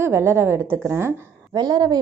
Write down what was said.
வெள்ளை ரவை எடுத்துக்கிறேன். வெள்ளை ரவை.